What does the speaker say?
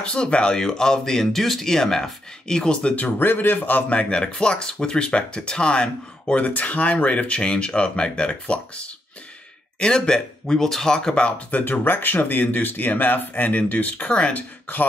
Absolute value of the induced EMF equals the derivative of magnetic flux with respect to time, or the time rate of change of magnetic flux. In a bit, we will talk about the direction of the induced EMF and induced current caused.